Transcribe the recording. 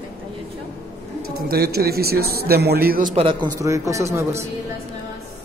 78. 78 edificios demolidos para construir cosas nuevas. Construir las nuevas.